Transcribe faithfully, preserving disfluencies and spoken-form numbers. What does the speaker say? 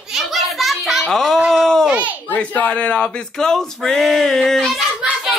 If we stop talking, Oh, we started off as close friends.